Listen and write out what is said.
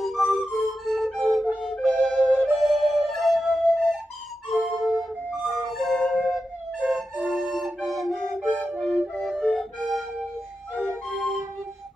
(no speech)